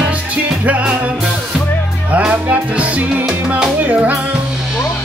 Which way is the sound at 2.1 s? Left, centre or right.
Right.